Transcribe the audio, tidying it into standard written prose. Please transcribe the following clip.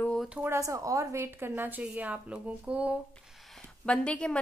थोड़ा सा और वेट करना चाहिए आप लोगों को। बंदे के मन।